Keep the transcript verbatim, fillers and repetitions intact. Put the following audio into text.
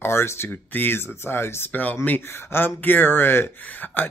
R's, two T's. That's how you spell me. I'm Garrett. I